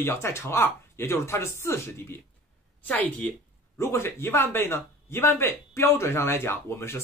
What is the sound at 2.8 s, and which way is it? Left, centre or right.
Speech, centre.